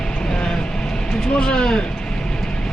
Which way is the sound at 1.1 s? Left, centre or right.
Left.